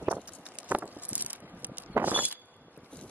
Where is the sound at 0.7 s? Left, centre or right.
Right.